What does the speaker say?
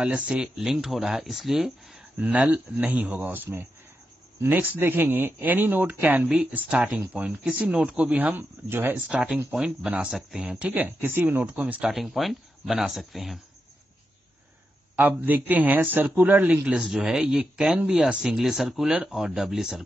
वाले से लिंक्ड हो रहा है, इसलिए नल नहीं होगा उसमें। नेक्स्ट देखेंगे any node can be starting point, किसी नोड को भी हम जो है स्टार्टिंग पॉइंट बना सकते हैं, ठीक है, किसी भी नोड को हम स्टार्टिंग पॉइंट बना सकते हैं। अब देखते हैं circular link list जो है ये can be a singly circular और डबली सर्कुलर।